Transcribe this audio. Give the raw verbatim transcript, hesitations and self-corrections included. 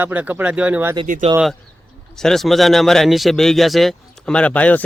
આપણે કપડાં દેવાની વાત હતી તો સરસ મજાના અમારા નીચે બેસી ગયા છે અમારા ભાઈઓ.